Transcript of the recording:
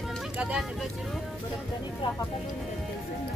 Namni qadaan irra jiru godhatanii irraa kafaluu ni dandeessan.